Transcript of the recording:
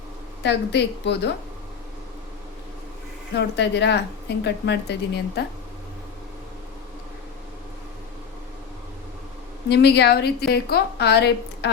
ತೆಗ್ದು ಇಕ್ಬೋದು. ನೋಡ್ತಾ ಇದ್ದೀರಾ ಹೆಂಗೆ ಕಟ್ ಮಾಡ್ತಾ ಇದ್ದೀನಿ ಅಂತ. ನಿಮಗೆ ಯಾವ ರೀತಿ ಬೇಕೋ ಆ.